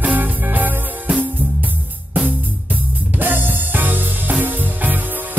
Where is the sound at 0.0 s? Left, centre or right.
Right.